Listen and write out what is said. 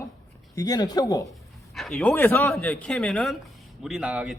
기계는 켜고 여기서 이제 캐면은 물이 나가겠죠.